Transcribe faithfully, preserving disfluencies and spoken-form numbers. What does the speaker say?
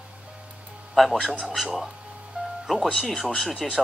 爱默生曾说：“如果细数世界上。”